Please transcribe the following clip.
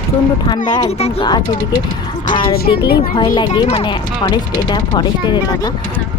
প্রচণ্ড ঠান্ডা, একদম গাছ এদিকে, আর দেখলেই ভয় লাগে, মানে ফরেস্ট, এটা ফরেস্টের এলাকা।